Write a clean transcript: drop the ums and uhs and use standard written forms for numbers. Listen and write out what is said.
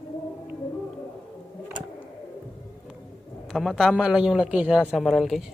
Tama-tama lang yung laki sa samaral guys.